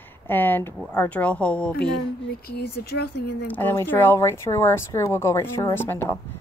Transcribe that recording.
And our drill hole will be... And then we can use the drill thing and then go through. And then we drill right through our screw, we'll go right through our spindle.